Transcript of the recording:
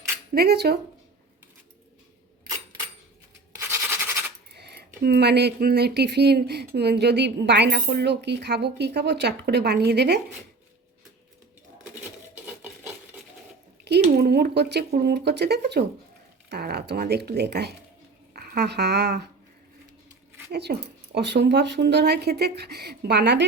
দেখেছো? মানে টিফিন যদি বায়না করলো কি খাবো কি খাবো, চট করে বানিয়ে দেবে। কি মুড়মুড় করছে, কুড়মুড় করছে দেখেছো? তারা তোমাদের একটু দেখায়। হা হা, দেখেছো? অসম্ভব সুন্দর হয় খেতে, বানাবে।